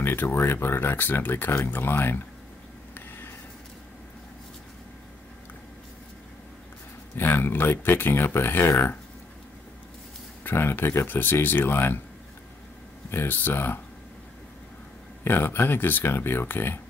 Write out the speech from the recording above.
Need to worry about it accidentally cutting the line. And like picking up a hair, trying to pick up this EasyLine is, yeah, I think this is going to be okay.